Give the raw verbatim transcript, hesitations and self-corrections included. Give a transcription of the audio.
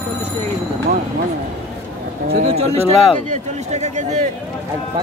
শুধু চল্লিশ টাকা কেজি, চল্লিশ টাকা কেজি।